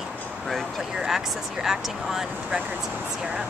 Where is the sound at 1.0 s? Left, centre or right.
Centre.